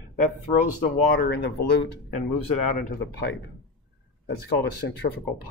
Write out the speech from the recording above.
That throws the water in the volute and moves it out into the pipe. That's called a centrifugal